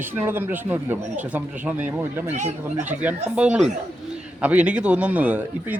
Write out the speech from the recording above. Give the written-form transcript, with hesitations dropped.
മനുഷ്യനിവിടെ സംരക്ഷണമില്ലല്ലോ, മനുഷ്യ സംരക്ഷണ നിയമമില്ല, മനുഷ്യരെ സംരക്ഷിക്കാൻ സംഭവങ്ങളുമില്ല. അപ്പോൾ എനിക്ക് തോന്നുന്നത് ഇപ്പോൾ.